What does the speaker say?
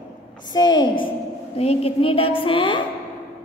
6। तो ये कितनी डक्स हैं?